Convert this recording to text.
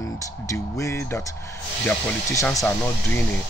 The way that their politicians are not doing.